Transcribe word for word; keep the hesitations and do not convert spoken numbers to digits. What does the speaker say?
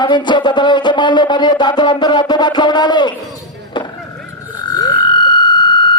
సాధించే జతల యజమానులు మరియు దాతలందరూ అందుబాటులో ఉండాలి.